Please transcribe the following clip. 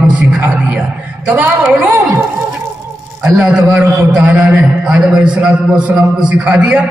को सिखा दिया। तमाम उलूम अल्लाह तबारक व तआला ने आदम अलैहिस्सलाम को सिखा दिया।